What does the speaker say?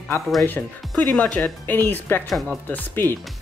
Operation pretty much at any spectrum of the speed.